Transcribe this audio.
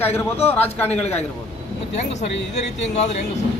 ಆಗಿರ್ಬೋದು, ರಾಜಕಾರಣಿಗಳಿಗಾಗಿರ್ಬೋದು. ಮತ್ತೆ ಹೆಂಗೆ ಸರ್, ಇದೇ ರೀತಿ ಹೆಂಗಾದ್ರೆ ಹೆಂಗೆ ಸರ್?